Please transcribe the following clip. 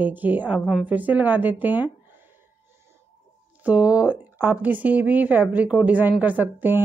देखिए अब हम फिर से लगा देते हैं। तो आप किसी भी फैब्रिक को डिज़ाइन कर सकते हैं।